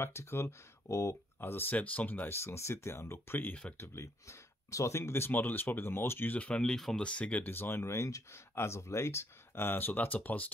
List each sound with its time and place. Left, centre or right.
0.0 s speech: left
1.4 s speech: left
3.3 s speech: left
3.7 s speech: left
6.6 s speech: centre
7.1 s speech: centre